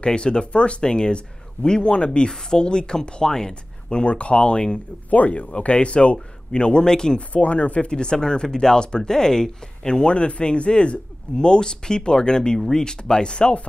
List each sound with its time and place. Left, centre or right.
0.0 s speech: left
4.0 s speech: left
5.1 s speech: left
5.5 s speech: left
7.2 s speech: left